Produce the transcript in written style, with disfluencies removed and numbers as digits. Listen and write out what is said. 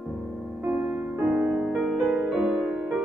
(no speech)